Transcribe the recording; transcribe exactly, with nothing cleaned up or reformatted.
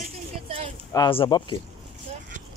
А за бабки? Да.